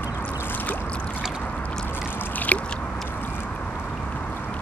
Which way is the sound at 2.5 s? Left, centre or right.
Left.